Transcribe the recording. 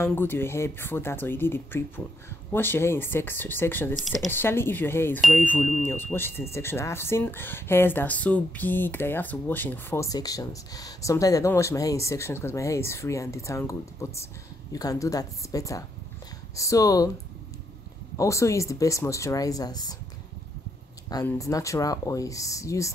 Detangled your hair before that, or you did the pre-poo. Wash your hair in sections, especially if your hair is very voluminous. Wash it in sections. I've seen hairs that are so big that you have to wash in 4 sections. Sometimes I don't wash my hair in sections because my hair is free and detangled, but you can do that, it's better. So also use the best moisturizers and natural oils. Use